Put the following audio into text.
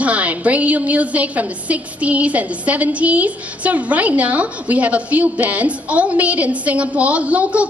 Time, bringing you music from the 60s and the 70s. So right now, we have a few bands, all made in Singapore, local.